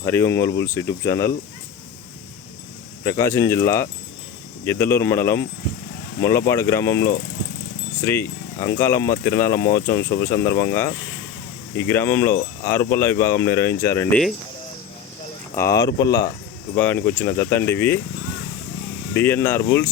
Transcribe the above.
Hari Ongole bulls YouTube channel. Prakasam జిల్లా గిద్దలూరు మండలం ముళ్ళపాడు గ్రామంలో శ్రీ అంకాలమ్మ తిరునాళ్ళ మహోత్సవం శుభ సందర్భంగా ఈ గ్రామంలో ఆరుపల్ల విభాగం నిర్వహించారండి. ఆ ఆరుపల్ల విభాగానికి వచ్చిన జతండి ఇవి. DNR bulls.